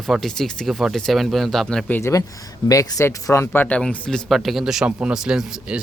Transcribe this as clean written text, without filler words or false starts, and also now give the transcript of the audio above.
46 থেকে 47 পর্যন্ত আপনারা পেয়ে যাবেন। Back side, front part এবং স্লিভস পার্টটা কিন্তু সম্পূর্ণ স্লিভস।